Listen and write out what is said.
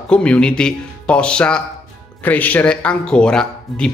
community possa crescere ancora di